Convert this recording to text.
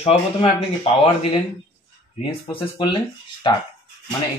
সর্বপ্রথমে আপনি কি পাওয়ার দিলেন, রিন্স প্রসেস করলেন, স্টার্ট, মানে।